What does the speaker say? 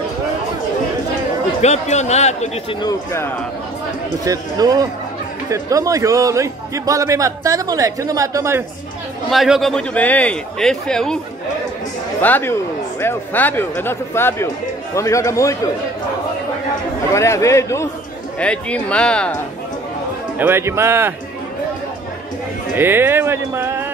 O campeonato de sinuca. No setor Monjolo, hein? Que bola bem matada, moleque. Você não matou, mas jogou muito bem. Esse é o Fábio. É o Fábio, é nosso Fábio. O homem joga muito. Agora é a vez do Edmar. É o Edmar. Eu, Edmar.